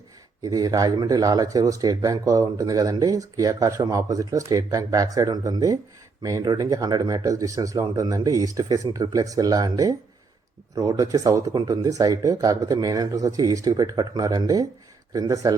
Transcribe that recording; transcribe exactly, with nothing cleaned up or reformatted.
ఇది రాజమండ్రి లాలా చెరువు state bank ఉంటుంది కదండి, Kia car showroom ఆపోజిట్లో state bank back side ఉంటుంది. మెయిన్ రోడ్ నుంచి హండ్రెడ్ మీటర్స్ డిస్టెన్స్లో ఉంటుందండి. East facing triplex villa అండి. రోడ్ వచ్చి సౌత్కు ఉంటుంది సైట్, కాకపోతే మెయిన్ ఎంట్రన్స్ వచ్చి ఈస్ట్కి పెట్టి కట్టుకున్నారండి. క్రింద సెల్.